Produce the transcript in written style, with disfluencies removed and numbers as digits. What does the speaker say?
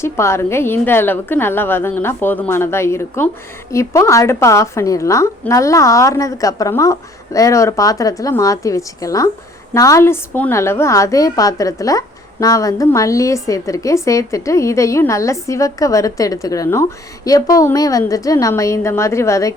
பாருங்கள், இந்த அளவுக்கு நல்லா வதங்கினா போதுமானதாக இருக்கும். இப்போ அடுப்பை ஆஃப் பண்ணிடலாம். நல்லா ஆறுனதுக்கு அப்புறமா வேறு ஒரு பாத்திரத்தில் மாற்றி வச்சுக்கலாம். 4 ஸ்பூன் அளவு அதே பாத்திரத்தில் நான் வந்து மல்லியை சேர்த்துருக்கேன். சேர்த்துட்டு இதையும் நல்லா சிவக்க வறுத்து எடுத்துக்கிடணும். எப்போவுமே வந்துட்டு நம்ம இந்த மாதிரி வதக்கி